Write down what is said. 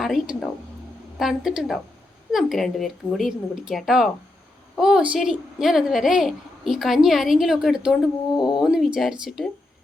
ആറിയിട്ടുണ്ടാവും, തണുത്തിട്ടുണ്ടാവും. നമുക്ക് രണ്ടുപേർക്കും കൂടി ഇരുന്ന് കുടിക്കാം കേട്ടോ. ഓ ശരി, ഞാനതുവരെ ഈ കഞ്ഞി ആരെങ്കിലുമൊക്കെ എടുത്തോണ്ട് പോവോന്ന് വിചാരിച്ചിട്ട്.